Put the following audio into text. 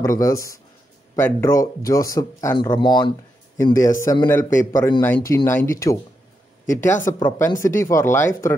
Brothers, Pedro, Joseph and Ramon, in their seminal paper in 1992. It has a propensity for life-threatening.